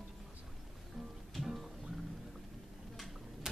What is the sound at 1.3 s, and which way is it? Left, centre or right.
Music, centre.